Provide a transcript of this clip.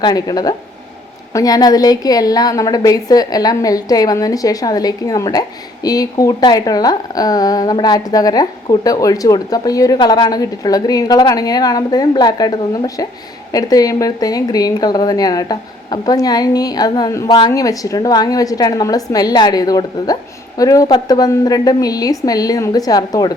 കാണിക്കുന്നത്. അപ്പോൾ ഞാനതിലേക്ക് എല്ലാം നമ്മുടെ ബേസ് എല്ലാം മെൽറ്റായി വന്നതിന് ശേഷം അതിലേക്ക് നമ്മുടെ ഈ കൂട്ടായിട്ടുള്ള നമ്മുടെ ആറ്റുതകര കൂട്ട് ഒഴിച്ചു കൊടുത്തു. അപ്പോൾ ഈ ഒരു കളറാണ് കിട്ടിയിട്ടുള്ളത്. ഗ്രീൻ കളറാണ്. ഇങ്ങനെ കാണുമ്പോഴത്തേനും ബ്ലാക്കായിട്ട് തോന്നും, പക്ഷേ എടുത്തു കഴിയുമ്പോഴത്തേനും ഗ്രീൻ കളർ തന്നെയാണ് കേട്ടോ. അപ്പോൾ ഞാനിനി അത് വാങ്ങി വെച്ചിട്ടുണ്ട്. വാങ്ങി വെച്ചിട്ടാണ് നമ്മൾ സ്മെല്ല് ആഡ് ചെയ്ത് കൊടുത്തത്. ഒരു 10-12 മില്ലി സ്മെല്ല് നമുക്ക് ചേർത്ത് കൊടുക്കാം.